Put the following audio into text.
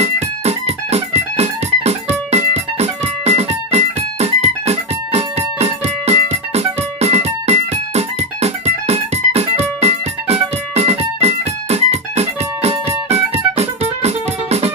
(no speech)